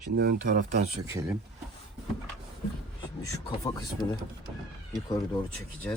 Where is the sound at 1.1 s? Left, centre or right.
Centre.